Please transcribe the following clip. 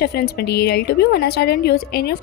Reference material. To be honest, I didn't use any of